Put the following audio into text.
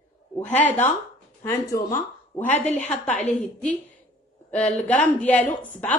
وهذا ها نتوما، وهذا اللي حاطه عليه يدي الغرام ديالو.